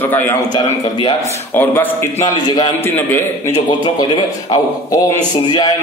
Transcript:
का यहाँ उच्चारण कर दिया और बस इतना लीजिएगा। ଏମିତି ନେବେ, ନିଜ ଗୋତ୍ର କହିଦେବେ ଆଉ ଓମ୍ ସୂର୍ଯ୍ୟାୟ।